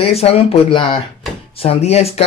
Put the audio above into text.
Ustedes saben, pues la sandía es